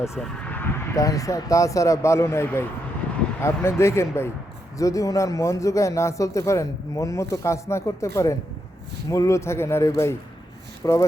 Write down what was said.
আছেন, তাছাড়া ভালো নাই ভাই। আপনি দেখেন ভাই, যদি ওনার মন জোগায় না চলতে পারেন, মন মতো কাজ না করতে পারেন, মূল্য থাকে না রে ভাই। প্রবাসী।